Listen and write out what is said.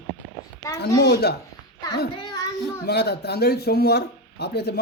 आणि मोजा. तांदळी आणि मग आता तांदळी सोमवार आपल्या इथे.